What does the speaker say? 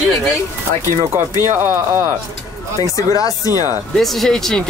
Aqui meu copinho, ó, ó. Tem que segurar assim, ó. Desse jeitinho.